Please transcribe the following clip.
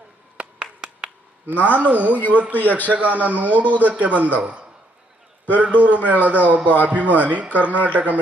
ನಾನು ಇವತ್ತು ಯಕ್ಷಗಾನ ನೋಡುವುದಕ್ಕೆ ಬಂದವ, ಪೆರ್ಡೂರು ಮೇಳದ ಒಬ್ಬ ಅಭಿಮಾನಿ, ಕರ್ನಾಟಕ.